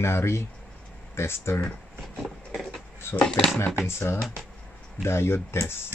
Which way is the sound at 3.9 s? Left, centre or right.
Left.